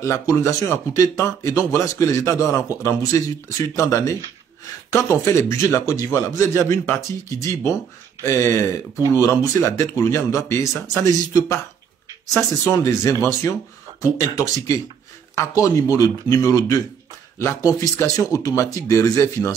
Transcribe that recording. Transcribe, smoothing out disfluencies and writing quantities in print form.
La colonisation a coûté tant et donc voilà ce que les États doivent rembourser sur tant d'années. Quand on fait les budgets de la Côte d'Ivoire, là, vous avez déjà vu une partie qui dit, bon, pour rembourser la dette coloniale, on doit payer ça. Ça n'existe pas. Ça, ce sont des inventions pour intoxiquer. Accord numéro 2, la confiscation automatique des réserves financières.